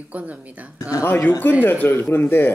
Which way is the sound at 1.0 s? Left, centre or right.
Left.